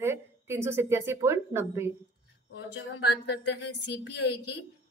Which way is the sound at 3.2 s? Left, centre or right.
Left.